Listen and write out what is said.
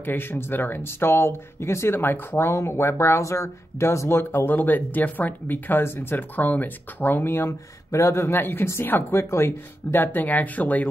Applications that are installed. You can see that my Chrome web browser does look a little bit different because instead of Chrome, it's Chromium. But other than that, you can see how quickly that thing actually